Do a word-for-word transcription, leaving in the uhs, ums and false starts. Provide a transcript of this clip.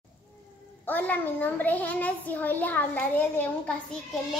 Hola, mi nombre es Génesis. Hoy les hablaré de un cacique.